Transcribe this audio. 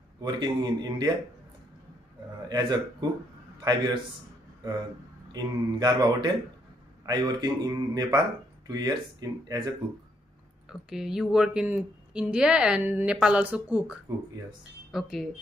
Working in India as a cook 5 years in Garba Hotel. I working in Nepal 2 years in as a cook. Okay, you work in India and Nepal also cook. Cook, yes. Okay.